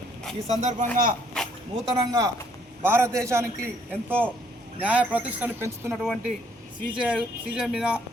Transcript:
ఈ సందర్భంగా నూతనంగా భారతదేశానికి ఎంతో న్యాయ ప్రతిష్టను పెంచుతున్నటువంటి సీజే మీద.